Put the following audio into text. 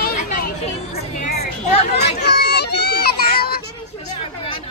I thought you came prepared.